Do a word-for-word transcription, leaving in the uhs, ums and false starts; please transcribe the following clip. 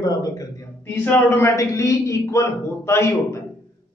बराबर कर दिया, तीसरा ऑटोमेटिकली इक्वल होता ही होता है।